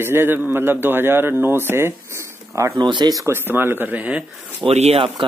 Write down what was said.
पिछले मतलब 2009 से 8-9 से इसको इस्तेमाल कर रहे हैं। और ये आपका।